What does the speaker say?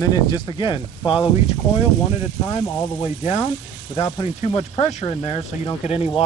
Then it just, again, follow each coil one at a time all the way down without putting too much pressure in there so you don't get any water.